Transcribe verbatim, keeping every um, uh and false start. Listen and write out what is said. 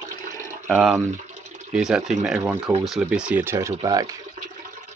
Um, here's that thing that everyone calls Labisia turtleback.